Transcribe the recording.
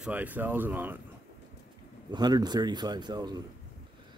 5,000 on it. 135,000.